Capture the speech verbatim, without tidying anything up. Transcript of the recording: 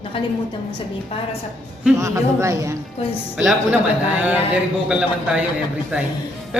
Nakalimutan mo sabihin para sa Mga iyong kababayan. Wala po naman. Ah, very vocal naman tayo every time. Pero